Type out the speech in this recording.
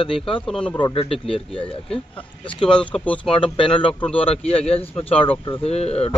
देखा तो उन्होंने brought dead declare किया जाके। इसके बाद उसका पोस्टमार्टम पैनल डॉक्टरों द्वारा किया गया, जिसमें 4 डॉक्टर थे।